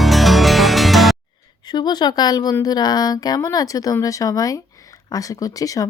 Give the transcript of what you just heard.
শুভ সকাল বন্ধুরা, কেমন আছো তোমরা সবাই? আশা করছি সবাই।